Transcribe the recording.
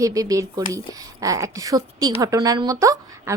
ভেবে বের করি, একটা সত্যি ঘটনার মতো।